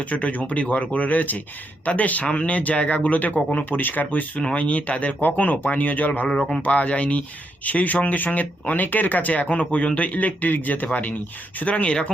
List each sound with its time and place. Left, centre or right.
0.0 s speech: left
4.4 s speech: left
11.6 s speech: left